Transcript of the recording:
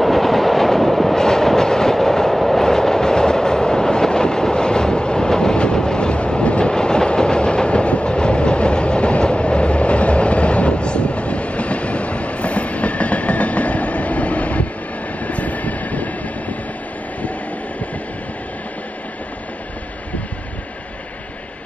(no speech)